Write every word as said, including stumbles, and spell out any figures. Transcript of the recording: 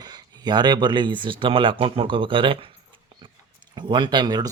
ಯಾರೇ ಬರಲಿ, ಈ ಸಿಸ್ಟಮಲ್ಲಿ ಅಕೌಂಟ್ ಮಾಡ್ಕೋಬೇಕಾದ್ರೆ ಒನ್ ಟೈಮ್ ಎರಡು.